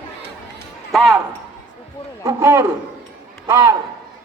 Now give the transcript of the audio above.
পার, পুকুর পার।